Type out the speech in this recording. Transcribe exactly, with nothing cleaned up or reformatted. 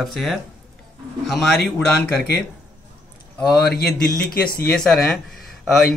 से है, हमारी उड़ान करके, और ये दिल्ली के सी ए सर हैं।